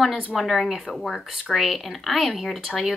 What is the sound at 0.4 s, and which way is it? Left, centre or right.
Speech, centre.